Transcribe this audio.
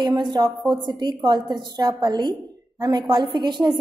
Famous Rockfort city called Tiruchirappalli, and my qualification is